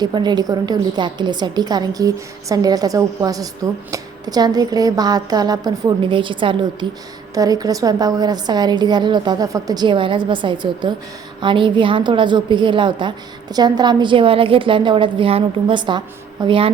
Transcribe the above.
पण रेडी करून ठेवली होती अखिलेशसाठी, कारण की संडेला त्याचा उपवास असतो. त्याच्यानंतर इकडे भाताला पण फोडणी द्यायची चालू होती. तर इकडे स्वयंपाक वगैरे सगळा रेडी झालेला होता, तर फक्त जेवायलाच बसायचं होतं. आणि विहान थोडा झोपी गेला होता. त्याच्यानंतर आम्ही जेवायला घेतला आणि तेवढ्यात विहान उठून बसला. मग विहान.